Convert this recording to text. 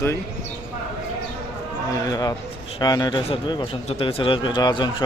2, রাত 9:30টায় ছাড়বে। ভাসানচর থেকে ছেড়ে আসবে রাজহংস।